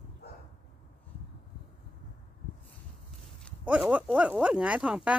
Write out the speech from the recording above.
โอ้ย โอ้ย โอ้ย โอ้ย หงายท้องป่